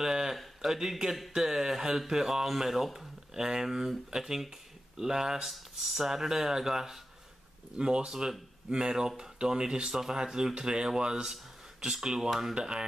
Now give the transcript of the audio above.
I did get the Hellpit all made up. I think last Saturday I got most of it made up. The only stuff I had to do today was just glue on the